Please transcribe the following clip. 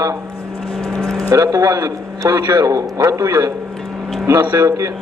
Рятувальник, в свою чергу, готує носилки.